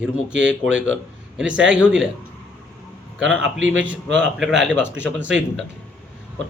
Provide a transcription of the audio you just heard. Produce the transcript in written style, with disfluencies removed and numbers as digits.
हिरमुखे, कोळेकर यांनी सह्या घेऊन दिल्या, कारण आपली इमेज आपल्याकडे आले भास्कर शॉपमध्ये सही देऊन टाकली. पण.